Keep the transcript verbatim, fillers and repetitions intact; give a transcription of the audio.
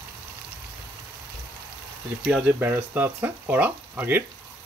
এই যে পেঁয়াজের বেরেস্তা আছে করা আগের।